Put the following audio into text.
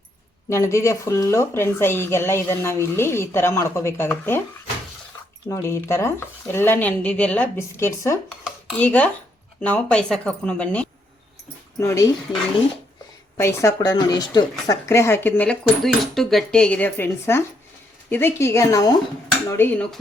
ನೆನೆದಿದೆ full friends. ಈಗೆಲ್ಲ ಇದನ್ನು ನಾವು ಇಲ್ಲಿ ಈ ಥರ ಮಾಡ್ಕೋಬೇಕಾಗತ್ತೆ. ನೋಡಿ, ಈ ಥರ ಎಲ್ಲ ನೆನೆದಿದೆಲ್ಲ ಬಿಸ್ಕೆಟ್ಸು. ಈಗ ನಾವು ಪೈಸಕ್ಕೆ ಹಾಕೊಂಡು ಬನ್ನಿ. ನೋಡಿ, ಇಲ್ಲಿ ಪೈಸಾ ಕೂಡ ನೋಡಿ, ಎಷ್ಟು ಸಕ್ಕರೆ ಹಾಕಿದ ಮೇಲೆ ಕುದ್ದು ಇಷ್ಟು ಗಟ್ಟಿಯಾಗಿದೆ ಫ್ರೆಂಡ್ಸ. ಇದಕ್ಕೀಗ ನಾವು ನೋಡಿ ಇನ್ನು.